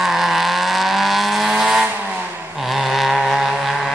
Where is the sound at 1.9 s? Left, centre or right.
Right.